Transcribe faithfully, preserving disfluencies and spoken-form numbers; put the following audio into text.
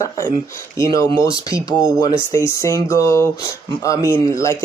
Time. You know, most people want to stay single. I mean, like.